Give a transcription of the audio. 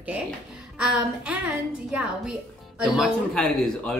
Okay. And yeah, we The mutton curry is